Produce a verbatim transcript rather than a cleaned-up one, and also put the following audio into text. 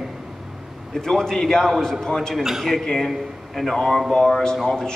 If the only thing you got was the punching and the kicking and the arm bars and all the